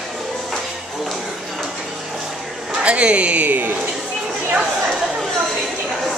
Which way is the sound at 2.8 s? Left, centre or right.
Right.